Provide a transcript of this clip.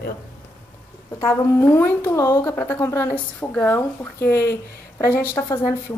Eu tava muito louca pra tá comprando esse fogão, porque pra gente tá fazendo